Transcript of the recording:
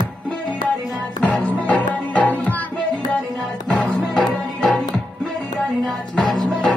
मेरी रानी नाच नाच मेरी रानी रानी, मेरी रानी नाच नाच मेरी रानी रानी, मेरी रानी नाच नाच।